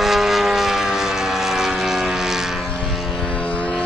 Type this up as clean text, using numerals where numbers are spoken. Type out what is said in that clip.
(no speech)